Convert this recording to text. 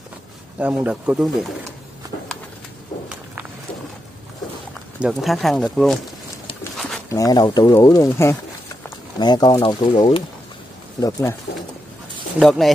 Đây con đực cô chú anh chị. Đực thác khăn đực luôn. Mẹ đầu trụ rủi luôn ha. Mẹ con đầu trụ rủi. Đực nè. Đực này.